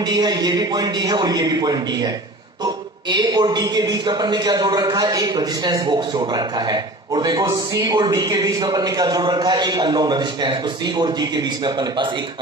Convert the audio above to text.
D है, ये भी पॉइंट डी है और ये भी पॉइंट डी है। तो ए और डी के बीच में अपन ने क्या जोड़ रखा है, एक रेजिस्टेंस बॉक्स जोड़ रखा है। और देखो सी और डी के बीच में अपन ने क्या जोड़ रखा है, एक अननोन रेजिस्टेंस। तो सी और जी के बीच में अपने पास एक